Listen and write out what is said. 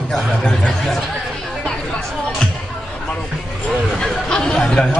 자, 이런.